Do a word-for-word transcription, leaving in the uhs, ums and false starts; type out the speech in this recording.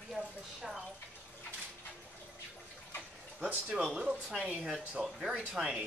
Of the shell. Let's do a little tiny head tilt, very tiny.